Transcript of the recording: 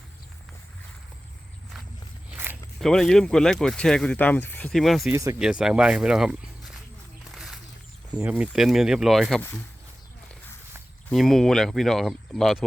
ก็ไม่ได้อย่าลืมกดไลค์กดแชร์กดติดตามทีมงานศรีสะเกษสร้างบ้านครับพี่น้องครับ นี่ครับมีเต็นท์มีเรียบร้อยครับ มีหมูแหละครับพี่น้องครับบ่าวโท